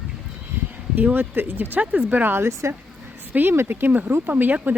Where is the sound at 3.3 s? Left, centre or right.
Right.